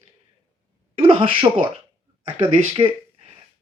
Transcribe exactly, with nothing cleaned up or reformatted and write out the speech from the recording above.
এগুলো হাস্যকর। একটা দেশকে।